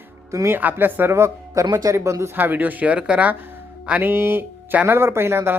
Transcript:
तुम्ही आपल्या सर्व कर्मचारी बंधूस हा व्हिडिओ शेअर करा आणि चॅनलवर पहिल्यांदा.